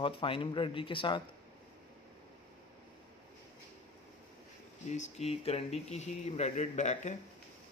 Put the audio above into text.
बहुत fine embroidery के साथ। ये इसकी करंडी की ही एम्ब्रॉयडर्ड बैक है।